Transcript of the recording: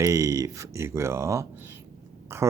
이고요.